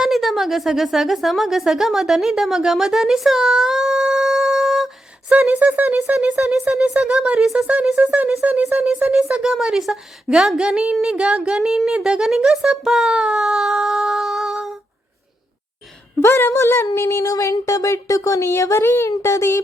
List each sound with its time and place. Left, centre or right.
0.0 s a woman's voice: centre
5.5 s speech: right
6.1 s speech: centre
8.0 s speech: centre
16.2 s a woman's voice: left